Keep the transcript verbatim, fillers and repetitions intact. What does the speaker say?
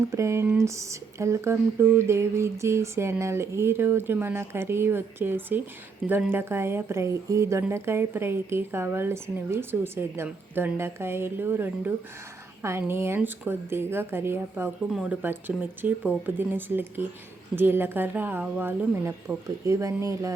Friends, welcome to Deviji channel. ఈరోజు మన curry వచ్చేసి దొండకాయ ఫ్రై. ఈ దొండకాయ ఫ్రైకి కావాల్సినవి చూసేద్దాం. దొండకాయలు రెండు, ఆనియన్స్, కొద్దిగా కరివేపాకు, మూడు పచ్చిమిర్చి, పోపు దినుసులకి జీలకర్ర, ఆవాలు, మినప్పప్పు. ఇవన్నీ ఇలా.